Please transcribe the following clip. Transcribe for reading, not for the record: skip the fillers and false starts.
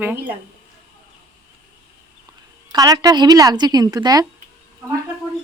কালারটা হেভি লাগছে কিন্তু দেখ।